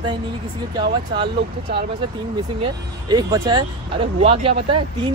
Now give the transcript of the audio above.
पता ही नहीं कि किसी को क्या हुआ। 4 लोग थे, 4 में से 3 मिसिंग है, एक बचा है। अरे हुआ क्या पता है, 3।